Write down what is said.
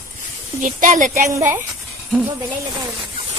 Jita le tang de. Bo belai le tang.